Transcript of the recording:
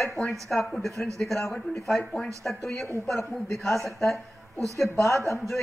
Points का आपको difference दिख रहा होगा, 25 पॉइंट्स तक तो ये ऊपर अपमूव दिखा सकता है। उसके बाद हम जो